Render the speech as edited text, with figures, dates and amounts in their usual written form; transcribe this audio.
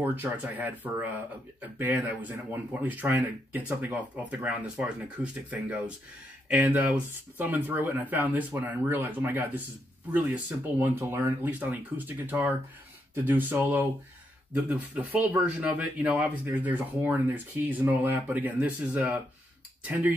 Chord charts I had for a band I was in at one point, at least trying to get something off the ground as far as an acoustic thing goes. And I was thumbing through it, and I found this one, and I realized, oh my God, this is really a simple one to learn, at least on the acoustic guitar, to do solo. The full version of it, you know, obviously there's a horn and there's keys and all that, but again, this is a Tender.